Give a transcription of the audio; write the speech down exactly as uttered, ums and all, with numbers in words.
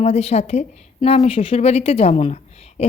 আমাদের সাথে। না, আমি শ্বশুরবাড়িতে যাবো না।